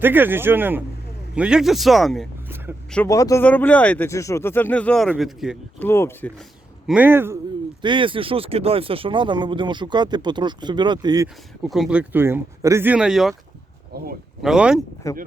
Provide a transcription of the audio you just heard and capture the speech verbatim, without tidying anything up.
Таке ж нічого не. Ну як це самі? Що, багато заробляєте чи що? Та це ж не заробітки, хлопці. Ми, ти, якщо що, скидай все, що треба, ми будемо шукати, потрошку збирати і укомплектуємо. Резина як? Огонь. Огонь?